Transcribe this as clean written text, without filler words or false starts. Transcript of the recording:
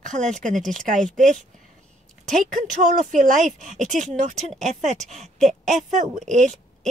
Color is going to disguise this. Take control of your life. It is not an effort. The effort is